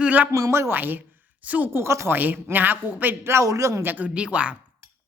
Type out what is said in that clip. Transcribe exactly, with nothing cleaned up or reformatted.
คือรับมือไม่ไหว สู้กูก็ถอยนะคะกูไปเล่าเรื่องอย่างอื่นดีกว่า